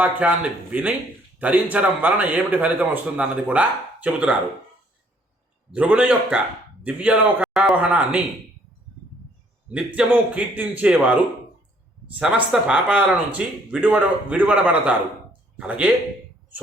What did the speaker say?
వాక్యాన్ని విని తరించడం వలన ఏమిటి ఫలితం వస్తుందన్నది కూడా చెబుతున్నారు. ధ్రువుని యొక్క దివ్యలోకారోహణాన్ని నిత్యము కీర్తించేవారు సమస్త పాపాల నుంచి విడువడబడతారు. అలాగే.